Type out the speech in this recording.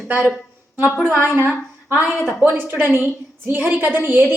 చెప్పారు. అప్పుడు ఆయన తపోనిష్ఠుడని, శ్రీహరి కథని ఏది